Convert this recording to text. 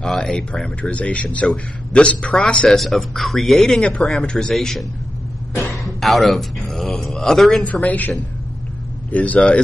a parameterization. So this process of creating a parametrization out of other information is